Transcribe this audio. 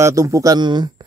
Tumpukan.